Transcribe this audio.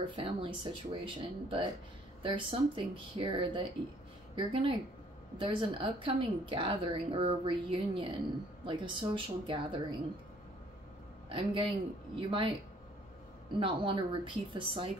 Family situation, but there's something here that you're gonna, there's an upcoming gathering or a reunion, like a social gathering. I'm getting, you might not want to repeat the cycle.